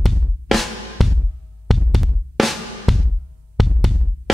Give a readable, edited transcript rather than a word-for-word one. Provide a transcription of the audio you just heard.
(no speech)